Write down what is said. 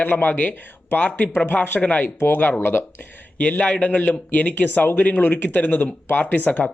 കേരളമാകെ party പ്രഭാഷകനായി പോകാറുള്ളത്. എല്ലായിടങ്ങളിലും എനിക്ക് സൗകര്യങ്ങൾ ഒരുക്കിത്തരുന്നതും പാർട്ടി സഖാക്കൾ.